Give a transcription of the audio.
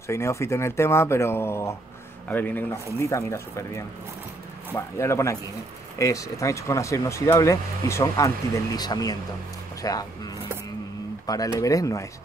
Soy neófito en el tema, pero... A ver, viene una fundita, mira, súper bien. Bueno, ya lo pone aquí, ¿eh? Están hechos con acero inoxidable y son antideslizamiento. O sea, para el Everest no es.